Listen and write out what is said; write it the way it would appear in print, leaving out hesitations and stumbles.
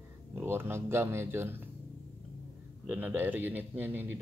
Berwarna gam ya John. Dan ada air unitnya nih di.